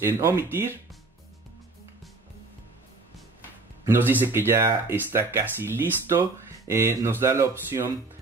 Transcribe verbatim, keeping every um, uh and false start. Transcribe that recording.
En omitir. Nos dice que ya está casi listo. Eh, nos da la opción.